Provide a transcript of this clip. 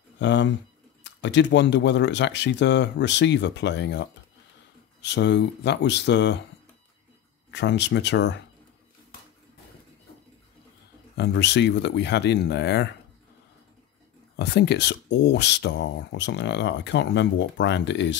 I did wonder whether it was actually the receiver playing up. So that was the transmitter and receiver that we had in there. I think it's Austar or something like that. I can't remember what brand it is.